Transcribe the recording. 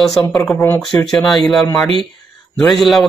संपर्क प्रमुख शिवसेना हिलाल माडी, धुळे जिल्हा.